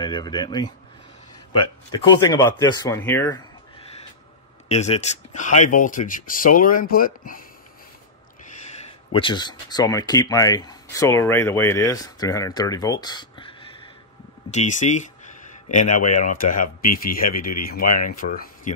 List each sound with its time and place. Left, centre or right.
0.0 s speech: centre
4.6 s speech: left
9.1 s speech: centre; by 18.5 s left